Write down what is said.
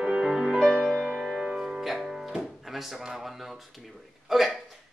Okay, I messed up on that one note. Give me a break. Okay.